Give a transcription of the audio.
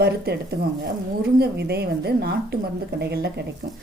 வறுத்து எடுத்துக்கோங்க. முருங்கை விதை வந்து நாட்டு மருந்து கடைகளில் கிடைக்கும்.